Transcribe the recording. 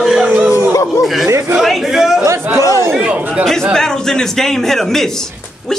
Nigga, let's go. His battles in this game hit a miss. We